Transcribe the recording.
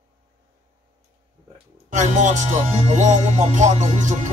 Go back a little. Monster, along with my partner who's a